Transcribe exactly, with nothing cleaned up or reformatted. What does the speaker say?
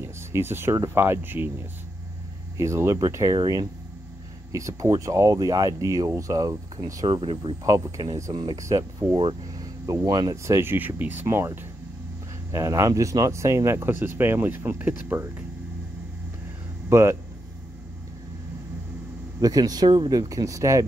He's a certified genius. He's a libertarian. He supports all the ideals of conservative republicanism except for the one that says you should be smart. And I'm just not saying that 'cause his family's from Pittsburgh. But the conservative can stab